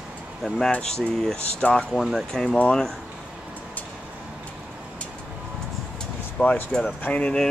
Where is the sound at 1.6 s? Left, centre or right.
Centre.